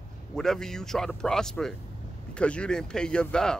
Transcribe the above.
Whatever you try to prosper in, because you didn't pay your vow.